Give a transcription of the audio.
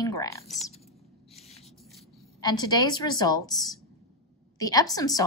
Grams. And today's results, the Epsom salt.